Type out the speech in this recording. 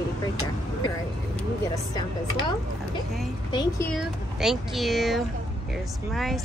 Right there. All right, and you get a stamp as well. Okay. Thank you. Thank you. Here's my